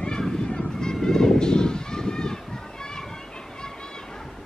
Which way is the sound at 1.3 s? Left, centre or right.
Centre.